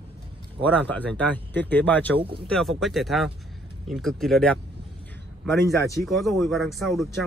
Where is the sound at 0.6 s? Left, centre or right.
Centre.